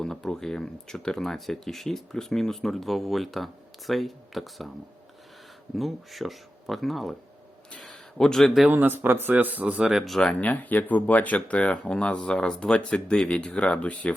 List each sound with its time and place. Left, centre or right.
0.0 s speech: centre
5.7 s speech: centre
7.9 s a sound: centre
8.7 s a man's voice: right
9.4 s speech: right
10.2 s speech: centre
10.5 s speech: left